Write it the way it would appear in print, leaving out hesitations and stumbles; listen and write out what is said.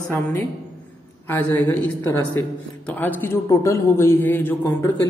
सामने आ जाएगा इस तरह से। तो आज की जो टोटल हो गई है, जो काउंटर।